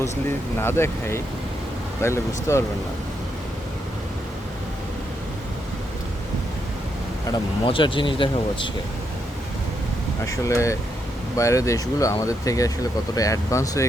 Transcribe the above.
Closely না দেখাই তাহলে বুঝতে পারবেন না। একটা মজার জিনিস দেখাবো আজকে। আসলে বাইরের দেশগুলো আমাদের থেকে আসলে কতটা অ্যাডভান্স হয়ে।